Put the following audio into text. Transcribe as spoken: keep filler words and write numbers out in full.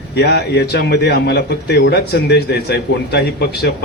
या याच्यामध्ये आम्हाला फक्त एवढाच संदेश द्यायचा आहे, कोणताही पक्ष.